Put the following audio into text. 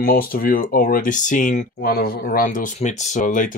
Most of you already seen one of Randall Smith's latest